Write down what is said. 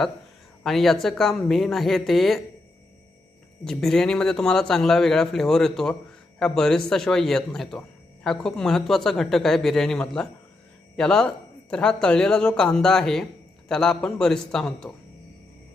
आणि याचं काम मेन आहे ते जे बिर्याणीमध्ये तुम्हाला चांगला वेगळा फ्लेवर येतो, ह्या बरिस्ताशिवाय येत नाही तो. हा खूप महत्त्वाचा घटक आहे बिर्याणीमधला. याला तर हा तळलेला जो कांदा आहे त्याला आपण बरिस्ता म्हणतो.